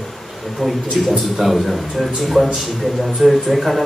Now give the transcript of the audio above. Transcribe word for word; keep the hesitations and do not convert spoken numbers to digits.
也不一定，就不知道这样，就是静观其变这样。所以昨天看到。